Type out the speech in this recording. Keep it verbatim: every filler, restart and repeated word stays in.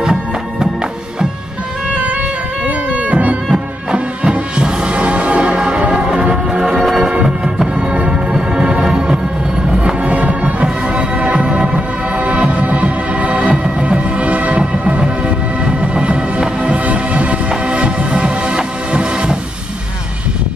Ooh.